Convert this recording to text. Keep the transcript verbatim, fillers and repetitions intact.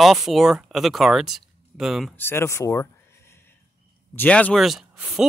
All four of the cards. Boom, set of four. Jazwares four.